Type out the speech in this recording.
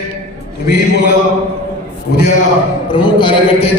तुम्हीही बोला. उद्या प्रमुख कार्यकर्ते.